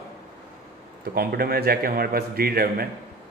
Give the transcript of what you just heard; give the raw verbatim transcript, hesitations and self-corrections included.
तो कंप्यूटर में जाके हमारे पास डी ड्राइव में।